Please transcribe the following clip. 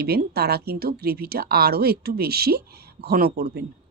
তারা কিন্তু গ্রেভিটা আরও একটু বেশি ঘন করবেন।